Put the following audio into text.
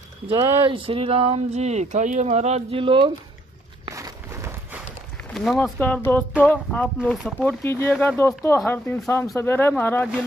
जय श्री राम जी। खाइए महाराज जी लोग। नमस्कार दोस्तों, आप लोग सपोर्ट कीजिएगा दोस्तों। हर दिन शाम सवेरे महाराज जी।